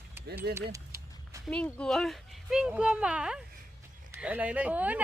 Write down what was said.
เว้นเว้นเว้น มิ่งกลัว มิ่งกลัวหมา ไปเลยเลย โอ้ย.